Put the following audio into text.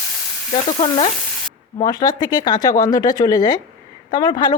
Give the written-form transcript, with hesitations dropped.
যতক্ষণ না মশলার থেকে কাঁচা গন্ধটা চলে যায়। তো আমার ভালো।